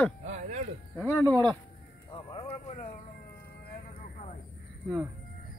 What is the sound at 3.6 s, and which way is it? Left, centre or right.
Vehicle, left.